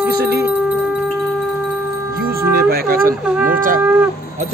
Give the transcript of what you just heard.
Specially use हुने भएका छन्। मोर्चा।